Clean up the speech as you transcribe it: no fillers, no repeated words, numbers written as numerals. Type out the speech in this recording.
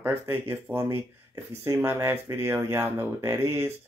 Birthday gift for me. If you seen my last video, y'all know what that is.